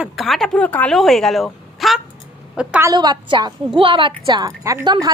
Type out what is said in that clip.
গাটা পুরো কালো হয়ে গেল। থাক, ওই কালো বাচ্চা, গুয়া বাচ্চা, একদম ভালো।